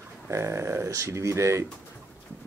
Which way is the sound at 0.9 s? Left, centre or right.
Right.